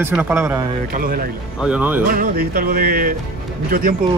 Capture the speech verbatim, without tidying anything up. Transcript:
Decir unas palabras, eh, Carlos del Águila. No, yo no, yo no. Bueno, no, dijiste algo de mucho tiempo.